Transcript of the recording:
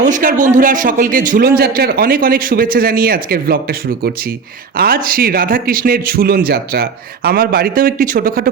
নমস্কার বন্ধুরা, সকলকে ঝুলন যাত্রার অনেক অনেক শুভেচ্ছা জানিয়ে আজকের ব্লগটা শুরু করছি। আজ শ্রী রাধাকৃষ্ণের ঝুলন যাত্রা। আমার বাড়িতেও একটি ছোটোখাটো